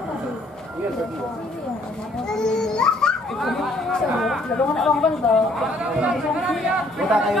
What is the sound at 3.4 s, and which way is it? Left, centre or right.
Speech, centre.